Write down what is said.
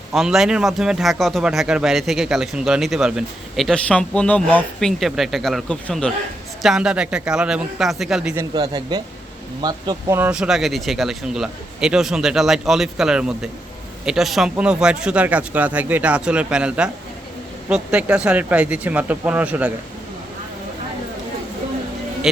অনলাইনের মাধ্যমে ঢাকা অথবা ঢাকার বাইরে থেকে কালেকশনগুলো নিতে পারবেন। এটা সম্পূর্ণ মফ পিঙ্ক টাইপের একটা কালার, খুব সুন্দর স্ট্যান্ডার্ড একটা কালার এবং ক্লাসিক্যাল ডিজাইন করা থাকবে। মাত্র 1500 টাকায় দিচ্ছে এই কালেকশনগুলো। এটাও সুন্দর, এটা লাইট অলিভ কালারের মধ্যে। এটা সম্পূর্ণ হোয়াইট সুতার কাজ করা থাকবে। এটা আঁচলের প্যানেলটা। প্রত্যেকটা শাড়ির প্রাইস দিচ্ছে মাত্র 1500 টাকায়।